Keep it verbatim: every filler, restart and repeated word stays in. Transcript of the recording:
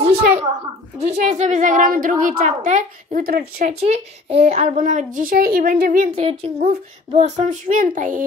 Dzisiaj, dzisiaj sobie zagramy drugi chapter, jutro trzeci, y, albo nawet dzisiaj i będzie więcej odcinków, bo są święta i